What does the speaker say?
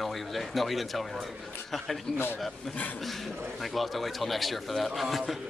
No, he was 8. No, he didn't tell me that. I didn't know that. I think we'll have to wait till next year for that.